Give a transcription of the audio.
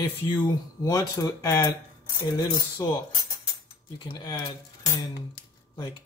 If you want to add a little salt, you can add in like